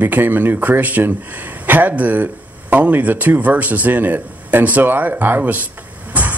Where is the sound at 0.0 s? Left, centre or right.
Right.